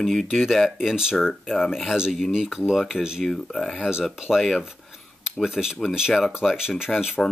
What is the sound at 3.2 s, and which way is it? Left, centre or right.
Speech, centre.